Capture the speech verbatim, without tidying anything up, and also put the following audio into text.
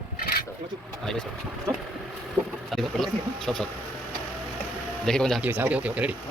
সব সব দেখে কোন কি হয়েছে। ওকে ওকে ওকে রেডি।